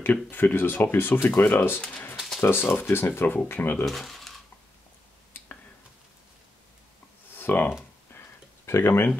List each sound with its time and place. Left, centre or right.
0.0 s speech: left
1.2 s speech: centre
2.4 s speech: left
3.8 s speech: centre
7.3 s a sound: left
8.6 s speech: left